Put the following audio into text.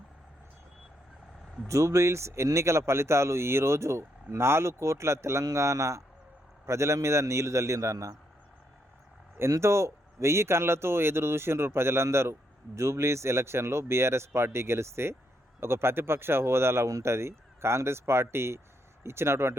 జూబ్లీహిల్స్ ఎన్నికల ఫలితాలు ఈరోజు 4 కోట్ల తెలంగాణ ప్రజల మీద నీళ్లు చల్లిండ్రన్న. ఎంతో 1000 కళ్ళతో ఎదురు చూసిండ్రు ప్రజలందరూ. జూబ్లీహిల్స్ ఎలక్షన్లో బీఆర్ఎస్ పార్టీ గెలిస్తే ఒక ప్రతిపక్ష హోదాలో ఉంటుంది. కాంగ్రెస్ పార్టీ ఇచ్చినటువంటి.